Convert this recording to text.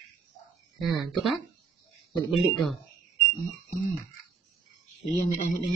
Nah, tu kan? Belik-belik tu. Iya, amit-amit.